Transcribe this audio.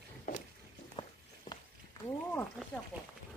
오, 다시 하고.